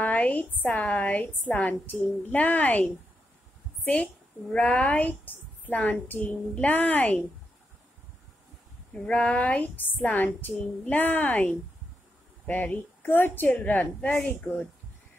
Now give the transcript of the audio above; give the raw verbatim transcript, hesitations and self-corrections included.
Right side slanting line. Say right slanting line. Right slanting line. Very good, children. Very good.